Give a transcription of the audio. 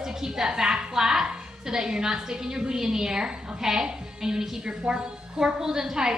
To keep that back flat so that you're not sticking your booty in the air, okay? And you want to keep your core pulled in tight.